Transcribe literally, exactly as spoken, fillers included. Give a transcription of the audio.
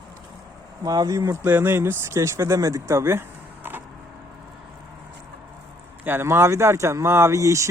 Mavi yumurtlayanı henüz keşfedemedik tabi. Yani mavi derken mavi yeşil.